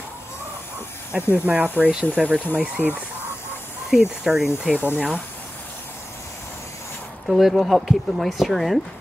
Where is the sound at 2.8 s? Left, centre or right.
Right.